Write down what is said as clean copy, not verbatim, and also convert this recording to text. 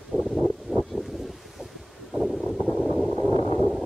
(no speech)